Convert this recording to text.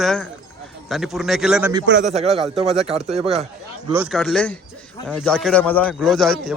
त्यांनी पूर्ण हे केलं ना. मी पण आता सगळं घालतो, माझा काढतो. हे बघा, ग्लोव्ज काढले, जॅकेट आहे माझा, ग्लोव्ज आहेत. हे.